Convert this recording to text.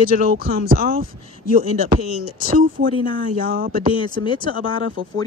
Digital comes off, you'll end up paying $249, y'all. But then submit to Ibotta for